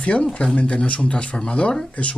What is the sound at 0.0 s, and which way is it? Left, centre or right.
Speech, left.